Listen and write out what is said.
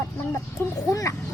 มันแบบคุ้นๆอ่ะ